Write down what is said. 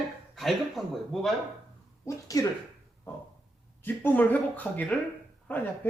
갈급한 거예요. 뭐가요? 웃기를, 기쁨을 회복하기를 하나님 앞에.